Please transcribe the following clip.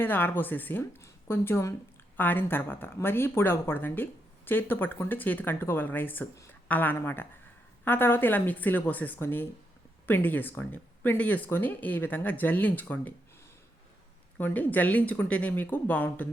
మీద ఆరబోసేసి కొంచెం ఆరిన తర్వాత, మరీ పొడి అవ్వకూడదండి, చేతితో పట్టుకుంటే చేతికి అంటుకోవాలి రైస్ అలా అనమాట. ఆ తర్వాత ఇలా మిక్సీలో పోసేసుకొని పిండి చేసుకోండి. పిండి చేసుకొని ఈ విధంగా జల్లించుకోండి. జల్లించుకుంటేనే మీకు బాగుంటుంది.